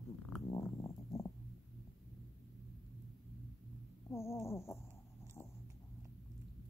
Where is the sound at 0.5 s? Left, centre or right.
Centre.